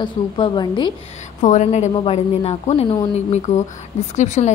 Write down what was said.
Super అండి. 400 ఏమో పడింది నాకు. నేను మీకు డిస్క్రిప్షన్లో.